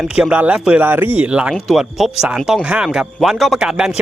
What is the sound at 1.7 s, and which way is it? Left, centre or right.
Speech, centre.